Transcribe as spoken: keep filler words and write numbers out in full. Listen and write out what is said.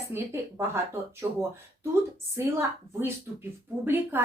Пояснити багато чого. Тут сила виступів, публікацій.